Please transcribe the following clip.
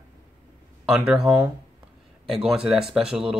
Underhome and go into that special little